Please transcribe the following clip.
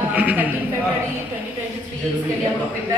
13 फरवरी 2023 इसके लिए हम लोग प्रिपेयर।